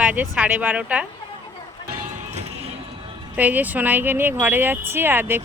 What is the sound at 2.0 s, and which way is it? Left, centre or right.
Music, right.